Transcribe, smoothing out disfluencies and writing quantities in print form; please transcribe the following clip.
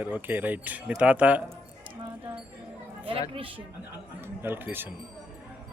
Okay, right. మీ తాత? మా తాత ఎలక్ట్రీషియన్. ఎలక్ట్రీషియన్.